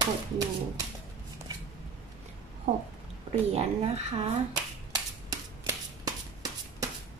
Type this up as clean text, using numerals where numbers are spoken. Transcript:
กดอยู่ 6 เหรียญนะคะ